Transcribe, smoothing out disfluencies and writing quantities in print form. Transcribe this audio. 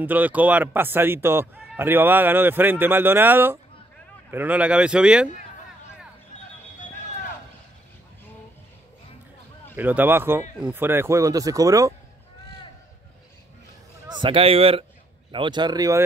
De Escobar, pasadito, arriba va, ganó de frente Maldonado, pero no la cabeció bien. Pelota abajo, un fuera de juego, entonces cobró. Sacaiber, la bocha arriba de